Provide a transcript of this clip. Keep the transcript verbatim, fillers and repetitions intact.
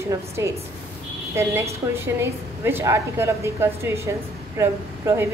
Of states. Then next question is, which article of the Constitution prohibits